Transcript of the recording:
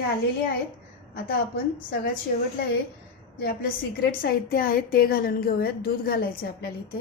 आलेली आहेत. आता आपण सगळ्यात शेवटला हे जे आपलं सिक्रेट साहित्य आहे ते घालून घेऊयात. दूध घालायचे आपल्याला इथे.